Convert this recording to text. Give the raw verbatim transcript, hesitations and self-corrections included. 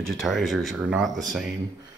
Digitizers are not the same.